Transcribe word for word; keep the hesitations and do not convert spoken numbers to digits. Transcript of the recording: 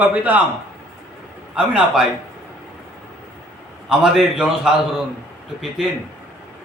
পেতাম? আমি না পাই, আমাদের জনসাধারণ তো পেতেন।